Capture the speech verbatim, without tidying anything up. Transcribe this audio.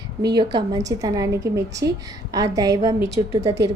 మీ యొక్క మంచితనానికి మెచ్చి ఆ దైవం మీ చుట్టూతా తిరుగు.